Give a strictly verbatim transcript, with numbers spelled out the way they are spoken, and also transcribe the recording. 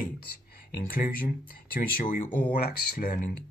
Needs. Inclusion, to ensure you all access learning.